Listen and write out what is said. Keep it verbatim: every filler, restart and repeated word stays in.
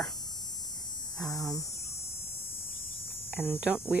Um, and don't we